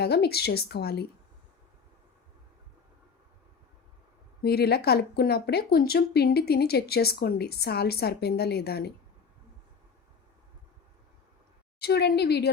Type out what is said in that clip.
Mix చేసుకోవాలి. మీరు ఇలా కలుపుకున్నప్పుడే కొంచెం పిండి తిని చెక్ చేసుకోండి, సాల్ట్ సరిపోయిందా లేదా అని. చూడండి, వీడియో.